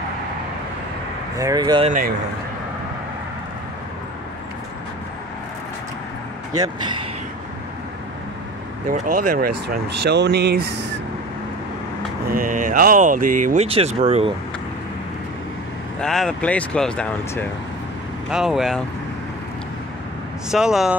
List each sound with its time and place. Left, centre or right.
1.4 s speech: centre
1.9 s speech: right
6.6 s speech: centre
9.0 s speech: right
12.3 s speech: right
16.0 s speech: centre
20.5 s speech: centre